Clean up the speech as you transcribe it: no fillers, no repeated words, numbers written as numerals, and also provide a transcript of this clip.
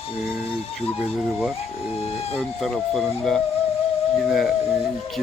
Türbeleri var. Ön taraflarında yine iki